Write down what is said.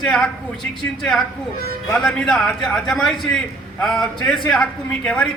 హక్కు, శిక్షించే హక్కు, వాళ్ళ మీద అజమాయిషి చేసే హక్కు మీకు ఎవరి?